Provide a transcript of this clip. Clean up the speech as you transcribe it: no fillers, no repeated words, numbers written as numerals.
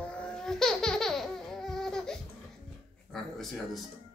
All right, let's see how this.